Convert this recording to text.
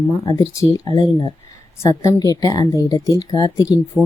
அம்மா அதிர்ச்சியில் அலறினார். சத்தம் கேட்ட அந்த இடத்தில் கார்த்திக்கின் போன்.